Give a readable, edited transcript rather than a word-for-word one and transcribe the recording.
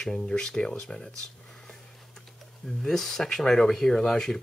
Your scale is minutes. This section right over here allows you to